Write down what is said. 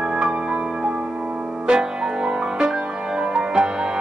(no speech)